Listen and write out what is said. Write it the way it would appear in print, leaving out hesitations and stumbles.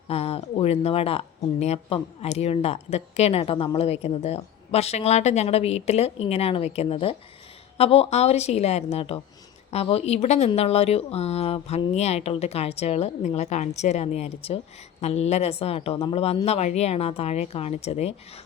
ഉഴുന്നുവട, ഉണ്ണിയപ്പം, അരിയുണ്ട ഇതൊക്കെയാണ് കേട്ടോ നമ്മൾ വെക്കുന്നത്. വർഷങ്ങളായിട്ട് ഞങ്ങളുടെ വീട്ടിൽ ഇങ്ങനെയാണ് വെക്കുന്നത്. അപ്പോൾ ആ ഒരു ശീലമായിരുന്നു കേട്ടോ. അപ്പോൾ ഇവിടെ നിന്നുള്ളൊരു ഭംഗിയായിട്ടുള്ളൊരു കാഴ്ചകൾ നിങ്ങളെ കാണിച്ചു തരാമെന്ന് വിചാരിച്ചു. നല്ല രസമാണ് കേട്ടോ. നമ്മൾ വന്ന വഴിയാണ് ആ താഴെ കാണിച്ചത്.